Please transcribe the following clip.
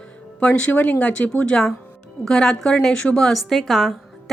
पण शिवलिंगाची पूजा घरात करणे शुभ असते का?